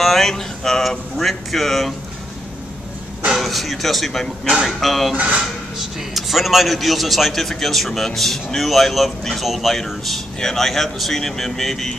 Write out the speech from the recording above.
Mine, Rick, see, you're testing my memory. A friend of mine who deals in scientific instruments knew I loved these old lighters, and I hadn't seen him in maybe